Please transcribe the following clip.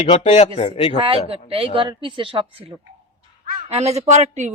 এই ঘরটাই আপনার? এই ঘরটা? হ্যাঁ, এই ঘরটা, এই ঘরের পিছে সব ছিল। আমি যে পরের।